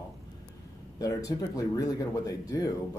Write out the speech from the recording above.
that are typically really good at what they do, but